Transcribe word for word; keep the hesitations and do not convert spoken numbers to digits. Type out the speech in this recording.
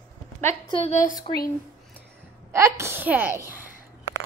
Back to the screen. Okay.